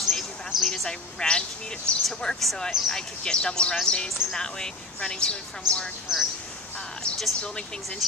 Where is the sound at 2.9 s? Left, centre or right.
Centre.